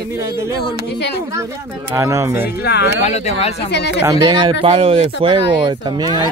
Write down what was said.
Mira, desde lejos el montón floreando. Ah, no, hombre. Sí, claro. Palos de bálsamo. También el palo de fuego, también hay.